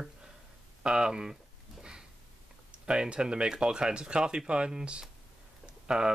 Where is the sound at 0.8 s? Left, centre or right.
Right.